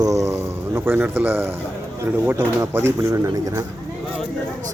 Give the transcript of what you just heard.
இன்னும் கொஞ்ச நேரத்தில் என்னுடைய ஓட்டை வந்து நான் பதிவு பண்ணிடுவேன்னு நினைக்கிறேன்.